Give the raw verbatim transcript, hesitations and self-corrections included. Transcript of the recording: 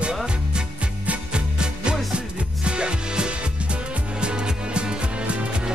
Hein? Moi aussi, j'ai des petits cartes.